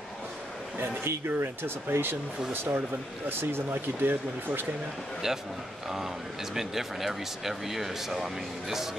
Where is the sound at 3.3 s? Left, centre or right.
Right.